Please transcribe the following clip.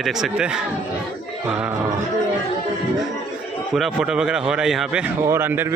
देख सकते हैं, हाँ, पूरा फोटो वगैरह हो रहा है यहाँ पे। और अंदर भी।